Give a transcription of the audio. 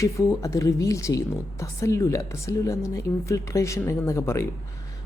അത് റിവീൽ ചെയ്യുന്നു. തസല്ലുല, തസല്ലുല എന്ന് പറഞ്ഞാൽ ഇൻഫിൽട്രേഷൻ എന്നൊക്കെ പറയും.